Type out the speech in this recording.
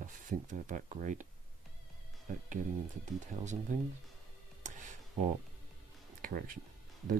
I think they're that great at getting into details and things. Or, correction, they